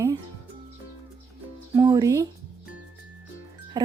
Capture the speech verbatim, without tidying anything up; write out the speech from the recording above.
मोहरी.